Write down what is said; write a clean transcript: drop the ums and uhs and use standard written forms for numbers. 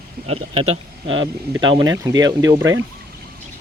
Ito, bitaw mo na yan. Hindi obra yan.